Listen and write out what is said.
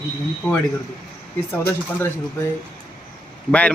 ठिकाणी प्रोव्हाइड करतो. ते 1400-1500 रुपये. बाहेर.